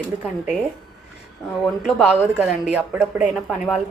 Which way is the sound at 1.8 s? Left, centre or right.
Centre.